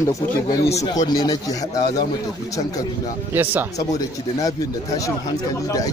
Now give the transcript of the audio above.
Da kuke gani, squad ne nake haɗa, za mu tafi can Kaduna. Yes sir. Saboda kidnapping da tashin hankali da.